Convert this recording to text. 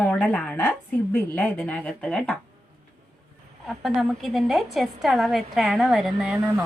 മോഡലാണ്, സിബില്ല ഇതിനകത്ത് കേട്ടോ. അപ്പം നമുക്കിതിന്റെ ചെസ്റ്റ് അളവ് എത്രയാണ് വരുന്നതെന്ന്.